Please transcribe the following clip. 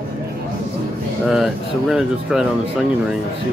Alright, so we're gonna just try it on this onion ring and see